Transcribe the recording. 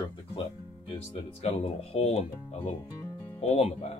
Of the clip is that it's got a little hole in the back.